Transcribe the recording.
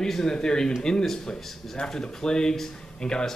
Reason that they're even in this place is after the plagues and God has